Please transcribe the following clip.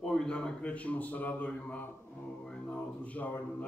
Ovih dana krećemo sa radovima na održavanju.